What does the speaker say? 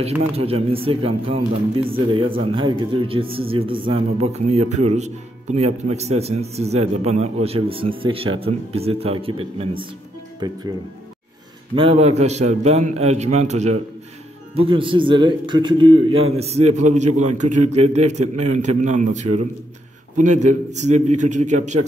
Ercüment Hocam Instagram kanalından bizlere yazan herkese ücretsiz yıldızname bakımı yapıyoruz. Bunu yaptırmak isterseniz sizler de bana ulaşabilirsiniz. Tek şartım bizi takip etmeniz. Bekliyorum. Merhaba arkadaşlar, ben Ercüment Hoca. Bugün sizlere kötülüğü, yani size yapılabilecek olan kötülükleri def etme yöntemini anlatıyorum. Bu nedir? Size bir kötülük yapacak.